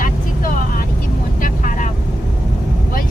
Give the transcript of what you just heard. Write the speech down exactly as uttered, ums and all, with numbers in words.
যাচ্ছি তো আর কি, মনটা খারাপ।